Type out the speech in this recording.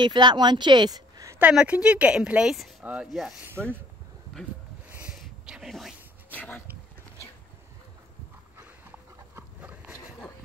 You for that one. Cheers. Damo, can you get him, please? Yeah. Booth. Booth. Come here, boy. Come on.